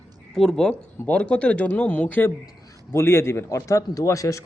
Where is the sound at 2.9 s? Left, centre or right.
Left.